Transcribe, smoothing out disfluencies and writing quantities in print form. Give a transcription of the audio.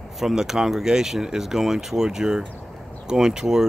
From the congregation is going toward